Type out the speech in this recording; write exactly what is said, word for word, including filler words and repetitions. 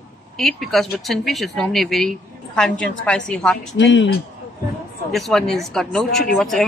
Eat because with tin fish it's normally a very pungent, spicy, hot thing. Mm. This one has got no chili whatsoever.